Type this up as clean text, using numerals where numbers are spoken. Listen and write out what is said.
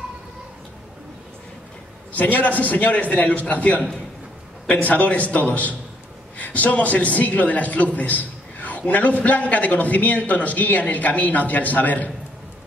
Señoras y señores de la Ilustración, pensadores todos, somos el siglo de las luces. Una luz blanca de conocimiento nos guía en el camino hacia el saber.